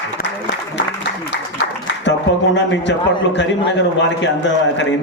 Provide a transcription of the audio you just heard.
తప్పకుండా మీ చప్పట్లు కరీంనగర్ వారికి అక్కడ.